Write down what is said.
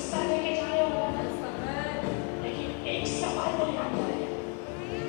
लेके जाने वाला है। लेकिन एक सवाल तो याद करें।